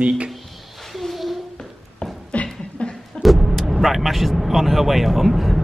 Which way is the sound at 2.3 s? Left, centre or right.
Left.